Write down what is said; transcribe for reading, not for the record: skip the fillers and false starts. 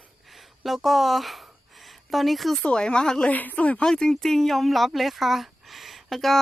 แล้วก็ ตอนนี้คือสวยมากเลย สวยมากจริง ๆ ยอมรับเลยค่ะ แล้วก็